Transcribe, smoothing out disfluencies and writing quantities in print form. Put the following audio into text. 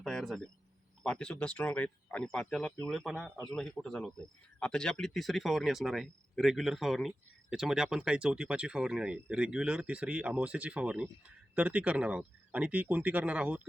तयार झाले. पातेसुद्धा स्ट्रॉंग आहेत आणि पात्याला पिवळेपणा अजूनही कुठं जाणवत नाही. आता जी आपली तिसरी फवारणी असणार आहे, रेग्युलर फवारणी, याच्यामध्ये आपण काही चौथी पाचवी फवारणी नाही, रेग्युलर तिसरी अमावस्येची फवारणी, तर ती करणार आहोत. आणि ती कोणती करणार आहोत?